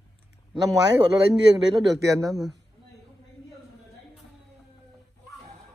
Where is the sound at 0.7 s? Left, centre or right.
Centre.